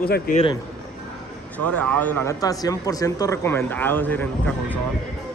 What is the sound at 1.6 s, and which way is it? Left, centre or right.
Speech, centre.